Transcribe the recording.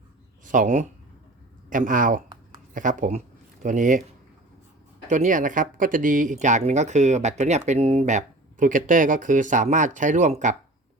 2 แอมป์อาวนะครับผมตัวนี้นะครับก็จะดีอีกอย่างหนึ่งก็คือแบตตัวเนี้ยเป็นแบบ Together ก็คือสามารถใช้ร่วมกับ